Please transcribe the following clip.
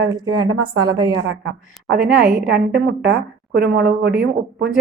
അതിലേക്ക് വേണ്ട മസാല തയ്യാറാക്കാം. അതിനായി 2 മുട്ട കുരുമുളക് പൊടിയും ഉപ്പും.